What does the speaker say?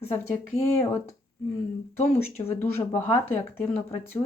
Завдяки от тому, що ви дуже багато і активно працюєте.